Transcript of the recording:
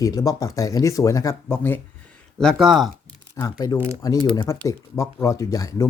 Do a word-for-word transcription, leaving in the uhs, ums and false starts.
ขีดหรือบล็อกปากแตกอันนี้สวยนะครับบล็อกนี้ แล้วก็อ่ะไปดูอันนี้อยู่ในพลาสติกบล็อกรอจุดใหญ่ดู